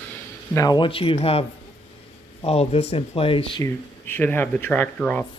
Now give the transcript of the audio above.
Now, once you have all of this in place, you should have the tractor off.